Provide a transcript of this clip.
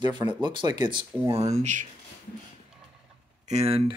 Different. It looks like it's orange, and